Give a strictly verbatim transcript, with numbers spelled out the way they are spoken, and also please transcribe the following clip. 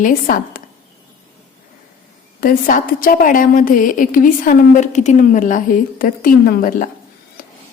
सात. तर सातच्या पाड्यामध्ये एकवीस हा नंबर किती नंबरला आहे? तर तीन नंबरला.